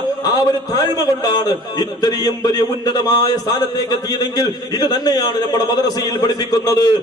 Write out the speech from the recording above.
ആ ഒരു താഴ്മ കൊണ്ടാണ് ഇത്രയും വലിയ ഉന്നതമായ സ്ഥാനത്തേക്ക് എത്തിയതെങ്കിൽ ഇത് തന്നെയാണ് നമ്മുടെ മദ്രസയിൽ പഠിപ്പിക്കുന്നത്.